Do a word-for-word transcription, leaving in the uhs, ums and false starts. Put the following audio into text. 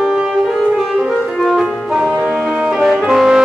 (no speech)